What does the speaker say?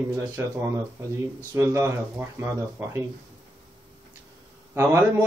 मिनश्शैतानिर्रजीम। बिस्मिल्लाहिर्रहमानिर्रहीम। हमारे।